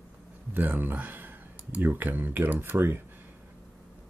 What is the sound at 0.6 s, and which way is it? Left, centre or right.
Speech, right.